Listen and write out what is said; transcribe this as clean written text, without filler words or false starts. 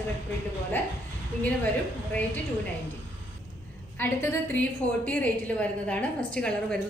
Print പോലെ ഇങ്ങനെ വരും. റേറ്റ് 290. അടുത്തത് 340 റേറ്റിൽ വരുന്നതാണ്. ഫസ്റ്റ് കളർ വരുന്നത്.